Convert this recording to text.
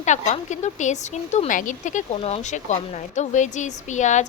কম, কিন্তু টেস্ট কিন্তু ম্যাগির থেকে কোনো অংশে কম নয়। তো ভেজিস, পেঁয়াজ।